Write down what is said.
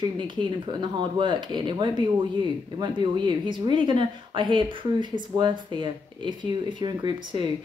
Extremely keen and putting the hard work in. It won't be all you. It won't be all you. He's really going to, I hear, prove his worth here if you're in group two.